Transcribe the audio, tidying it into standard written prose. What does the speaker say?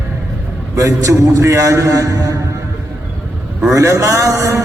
വെച്ച് കൂട്ടിയാലും ഉലമാ.